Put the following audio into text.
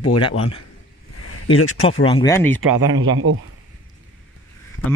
Boy, that one. He looks proper hungry, and his brother and his uncle. And